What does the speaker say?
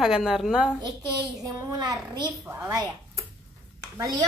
A ganar nada. Es que hicimos una rifa, vaya. Valió.